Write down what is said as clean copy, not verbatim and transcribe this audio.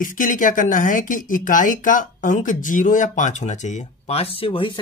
इसके लिए क्या करना है कि इकाई का अंक 0 या 5 होना चाहिए। 5 से वही।